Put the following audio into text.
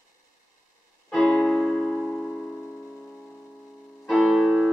(no speech)